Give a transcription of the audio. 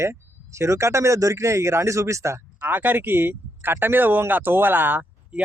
చెరువు కట్ట మీద దొరికినాయి, ఇక రండి చూపిస్తా. ఆఖరికి కట్ట మీద పోంగా తోవలా. ఇక.